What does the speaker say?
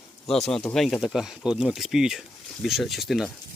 Зараз вона тугенька така, поодинокі спіють, більша частина.